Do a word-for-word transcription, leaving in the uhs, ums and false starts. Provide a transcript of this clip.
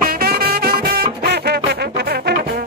(no speech)